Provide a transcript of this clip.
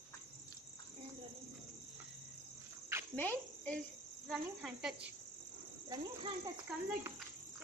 Main is running hand touch. Running hand touch comes like.